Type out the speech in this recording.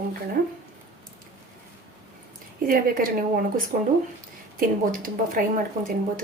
ಇದನ್ನು ಬೇಕಾದ್ರೆ ನೀವು ಒಣಗಿಸ್ಕೊಂಡು ತಿನ್ಬೋದು, ತುಂಬ ಫ್ರೈ ಮಾಡ್ಕೊಂಡು ತಿನ್ಬೋದು.